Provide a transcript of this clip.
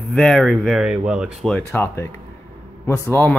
Very, very well explored topic. Most of all my